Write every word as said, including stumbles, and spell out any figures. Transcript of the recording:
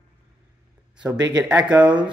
So big it echoes.